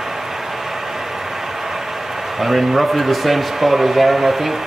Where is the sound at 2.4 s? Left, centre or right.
Centre.